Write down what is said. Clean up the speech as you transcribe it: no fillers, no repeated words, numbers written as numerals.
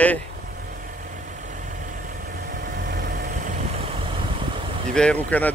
Hiver au Canada.